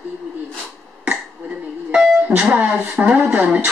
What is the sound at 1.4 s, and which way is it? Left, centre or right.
Music, right.